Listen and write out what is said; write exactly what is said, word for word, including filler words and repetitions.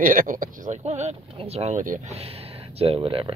You know, she's like, what? What's wrong with you? So whatever.